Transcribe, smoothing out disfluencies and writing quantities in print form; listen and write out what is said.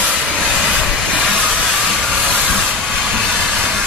(no speech)